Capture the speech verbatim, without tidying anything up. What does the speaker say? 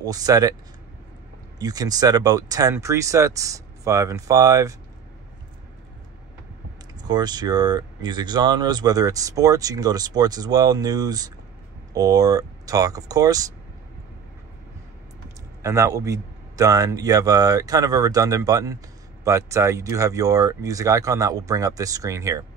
We'll set it. You can set about ten presets, five and five. Of course, your music genres, whether it's sports, you can go to sports as well, news, or talk, of course. And that will be done. You have a kind of a redundant button, but, uh, you do have your music icon that will bring up this screen here.